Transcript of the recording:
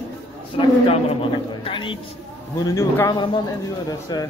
Slechte cameraman. Kan niet. We moeten een nieuwe cameraman inhuren, dus.